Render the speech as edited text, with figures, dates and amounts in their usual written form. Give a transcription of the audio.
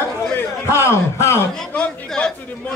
How?